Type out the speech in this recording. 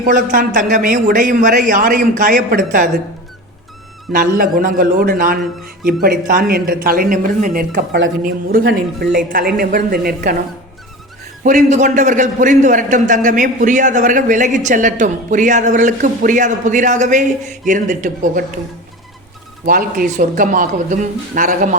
போலத்தான் தங்கமே, உடையும் வரை யாரையும் காயப்படுத்தாது. நல்ல குணங்களோடு நான் இப்படித்தான் என்று தலை நிமிர்ந்து நிற்க பழகு. நீ முருகனின் பிள்ளை, தலை நிமிர்ந்து நிற்கணும். புரிந்து கொண்டவர்கள் புரிந்து வரட்டும் தங்கமே, புரியாதவர்கள் விலகிச் செல்லட்டும். புரியாதவர்களுக்கு புரியாத புதிராகவே இருந்துட்டு போகட்டும். வாழ்க்கை சொர்க்கமாகுவதும் நரகமாக.